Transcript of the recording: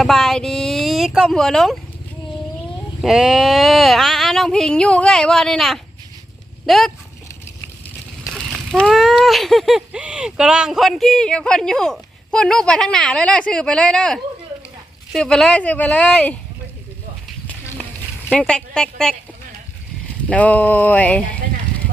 สบายดีก้มหัวลง เอออ่ะน้องพิงอยู่เอ้ยว่านี่นะ ดึก กำลังคนขี้กับคนอยู่พุ่นลูกไปทางหน้าเลยเลยซื้อไปเลยเลย ซื้อไปเลยซื้อไปเลย ยังแตกแตกแตก โดย